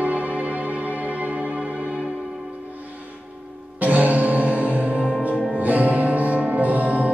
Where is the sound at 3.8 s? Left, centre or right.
Right.